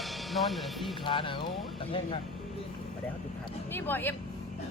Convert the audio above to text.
นอนอยู่ในที่ขาน่ะโอ้แต่แค่ครับ มาได้เขาจุดพัด นี่บอยเอฟ